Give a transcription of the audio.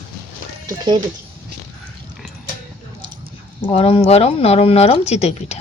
একটু খেয়ে দেখি। গরম গরম নরম নরম চিতই পিঠা।